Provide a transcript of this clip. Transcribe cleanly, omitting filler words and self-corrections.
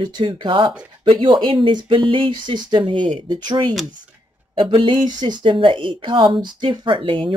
The Two Cups, but you're in this belief system here, the trees, a belief system that it comes differently, and